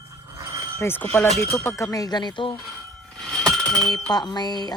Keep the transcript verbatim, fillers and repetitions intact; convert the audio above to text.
Presko pala dito pagka may ganito. May pa, may.